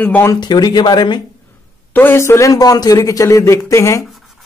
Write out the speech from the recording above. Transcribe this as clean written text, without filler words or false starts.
Bond theory के बारे में। तो ये swollen bond theory के चलिए देखते हैं।